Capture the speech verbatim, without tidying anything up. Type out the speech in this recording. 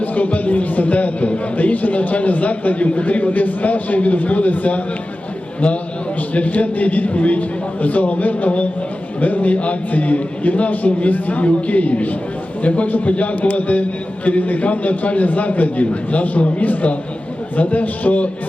Педуніверситету та інших навчальних закладів, котрі одні з перших відгукнулися на шляхетну відповідь до цього мирного, мирної акції і в нашому місті, і у Києві. Я хочу подякувати керівникам навчальних закладів нашого міста за те, що